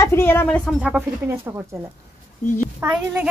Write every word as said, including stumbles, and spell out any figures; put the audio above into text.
फेरि यसलाई मैले सम्झाएको, फेरि पनि यस्तो गर्छ यसलाई। फाइनली।